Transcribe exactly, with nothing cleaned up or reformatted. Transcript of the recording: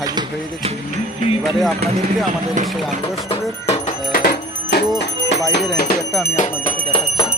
হাজির হয়ে গেছি। এবারে আপনাদেরকে আমাদের সেই আন্ধ্র স্কুলের পুরো বাইরের এন্ট্রিটা আমি আপনাদেরকে দেখাচ্ছি।